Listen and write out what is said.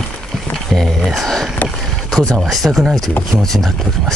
登山はしたくないという気持ちになっております。